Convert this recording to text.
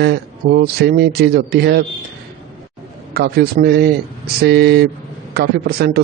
वो सेम ही चीज़ होती है। काफ़ी उसमें से काफ़ी परसेंट।